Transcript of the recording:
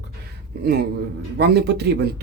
Ну, вам не потрібен.